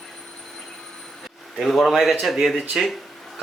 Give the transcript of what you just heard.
তেল গরম হয়ে গেছে, দিয়ে দিচ্ছি।